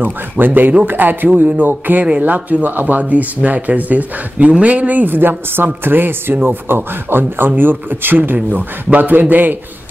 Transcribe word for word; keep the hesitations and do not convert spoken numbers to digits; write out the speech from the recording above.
When they look at you, you know, care a lot, you know, about these matters, this, you may leave them some trace, you know, on, on your children, you know. But when they